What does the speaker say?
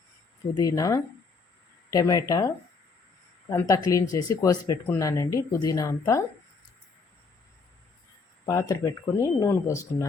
పుదీనా, టమాటా అంతా క్లీన్ చేసి కోసి పెట్టుకున్నానండి. పుదీనా అంతా పాత్ర పెట్టుకుని నూనె పోసుకున్నాను.